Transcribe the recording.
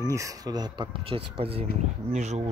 Вниз сюда, получается, под землю, ниже.